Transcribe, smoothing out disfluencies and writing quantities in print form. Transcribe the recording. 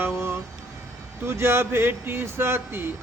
तुझ्या भेटीसाठी.